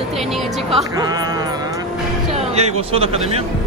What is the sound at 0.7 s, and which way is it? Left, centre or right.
Speech, centre.